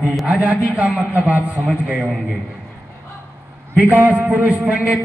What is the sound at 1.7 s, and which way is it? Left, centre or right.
Speech, centre.